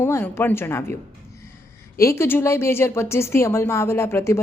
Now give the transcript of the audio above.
હોવાનું પણ જણાવ્યું. 1 જુલાઈ 2025થી અમલમાં આવેલા પ્રતિબંધ.